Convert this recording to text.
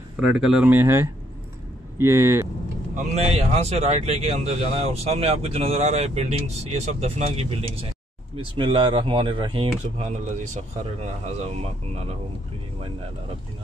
Red colour में है। ये हमने यहाँ से राइट लेके अंदर जाना है और सामने आपको जो नज़र आ रहा है बिल्डिंग्स, ये सब दफना की बिल्डिंग्स हैं। बिस्मिल्लाहिर्रहमानिर्रहीम। सुब्हानल्लज़ी सख़्ख़र लना हाज़ा व मा कुन्ना लहू मुक़रिनीन व इन्ना इला रब्बिना।